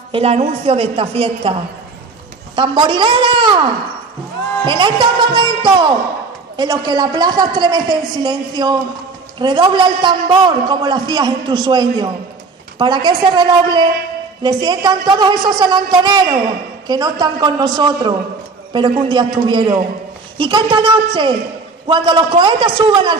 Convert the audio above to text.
El anuncio de esta fiesta. ¡Tamborilera! En estos momentos en los que la plaza estremece en silencio, redobla el tambor como lo hacías en tu sueño, para que ese redoble le sientan todos esos sanantoneros que no están con nosotros, pero que un día estuvieron. Y que esta noche, cuando los cohetes suban al